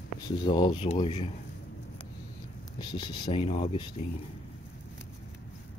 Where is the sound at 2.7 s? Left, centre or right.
Centre.